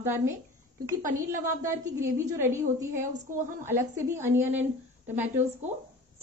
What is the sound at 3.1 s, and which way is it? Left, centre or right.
Speech, right.